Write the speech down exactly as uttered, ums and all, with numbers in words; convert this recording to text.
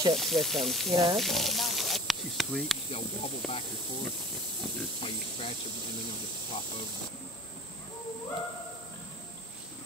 With them, you know? She's sweet. They'll wobble back and forth while you scratch them, and then they'll just flop over.